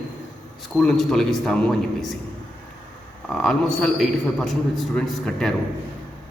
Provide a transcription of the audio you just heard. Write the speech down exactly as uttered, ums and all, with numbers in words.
School నుంచి తొలగిస్తాము అని చెప్పేసి. Almost all eighty five percent students కట్టారు.